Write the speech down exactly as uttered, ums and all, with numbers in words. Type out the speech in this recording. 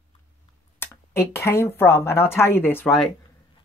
It came from, and I'll tell you this, right?